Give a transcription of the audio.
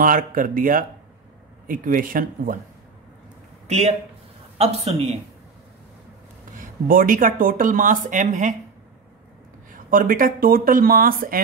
Mark कर दिया equation 1। Clear? अब सुनिए, बॉडी का total mass m है और बेटा टोटल मास